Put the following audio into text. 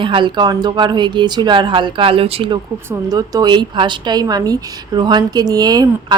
হালকা অন্ধকার হয়ে গিয়েছিল আর হালকা আলো ছিল, খুব সুন্দর। তো এই ফার্স্ট টাইম আমি রোহানকে নিয়ে।